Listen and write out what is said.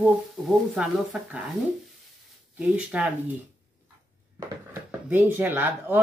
Vou usar nossa carne, que está ali bem gelada.